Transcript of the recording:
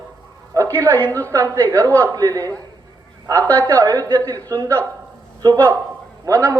अखिल हिंदुस्थानचे गर्व असलेले आताच्या अयोध्येतील सुंदर सुबक मन.